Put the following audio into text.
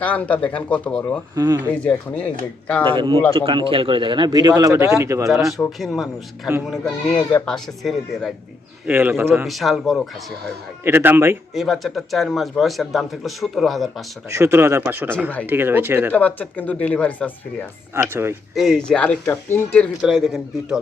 কানটা দেখেন কত বড়। এই যে এখনই এই যে কান, গোলা দেখেন মুখ চোখ কান কম্বল। খেয়াল করে দেখেন, হ্যাঁ, ভিডিও কল আবার দেখে নিতে পারবেন। যারা শৌখিন মানুষ খালি মনে করেন নিয়ে যায় পাশে ছেড়ে দিয়ে রাখবি, এই হলো কথা। এগুলো বিশাল বড় খাসি হয় ভাই। এটার দাম ভাই? এই বাচ্চাটা 4 মাস বয়স, এর দাম থাকলো 17,500 টাকা। 17,500 টাকা। জি ভাই। ঠিক আছে ভাই, ছেড়ে দেন। প্রত্যেকটা বাচ্চার কিন্তু delivery charge free আছে। আচ্ছা ভাই। এই যে আরেকটা প্রিন্টের ভিতরে দেখেন বিটল।